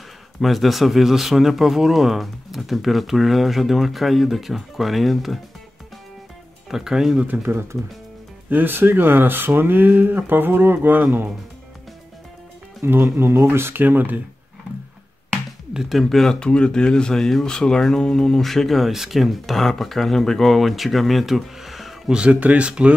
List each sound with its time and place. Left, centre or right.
0.4 s speech: centre
6.7 s speech: centre
8.5 s speech: right
12.8 s speech: right
15.7 s speech: centre
16.3 s speech: centre
22.1 s speech: right